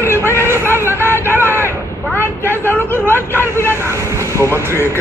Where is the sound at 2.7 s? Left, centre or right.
Left.